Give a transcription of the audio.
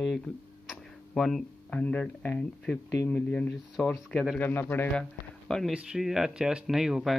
150 million resource gather करना पड़ेगा और मिस्ट्री या चेस्ट नहीं हो पाएगा।